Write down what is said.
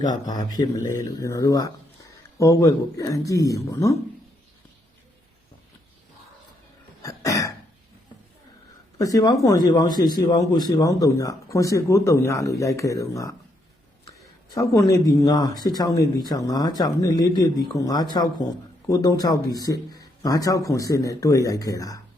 ကဘာဖြစ်မလဲလို့ကျွန်တော်တို့ကအောကွက်ကိုပြန်ကြည့်ရင်ပေါ့နော်။ရှေ့ပေါင်းခွန်ရှေ့ပေါင်း8ရှေ့ပေါင်း9ရှေ့ပေါင်း3ညခွန်8 9 3ညလို့ရိုက်ခဲ့တော့က6ခုနှစ်ဒီ5 8 6နှစ်ဒီ6 5 6 2 4 1ဒီခွန်5 6ခွန်9 3 6ဒီ8 5 6ခွန်8နဲ့တွဲရိုက်ခဲ့တာ။